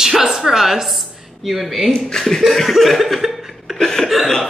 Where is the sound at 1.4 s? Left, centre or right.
Centre.